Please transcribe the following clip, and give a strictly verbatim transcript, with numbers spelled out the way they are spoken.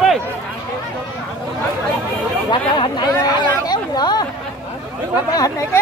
Đi. Lật cái hình này kéo gì nữa? Lật cái hình này kéo.